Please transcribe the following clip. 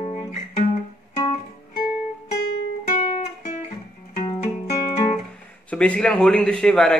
So basically I'm holding this shape where I